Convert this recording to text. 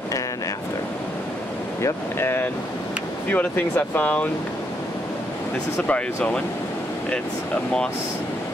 And after. Yep, and a few other things I found. This is a bryozoan. It's a moss.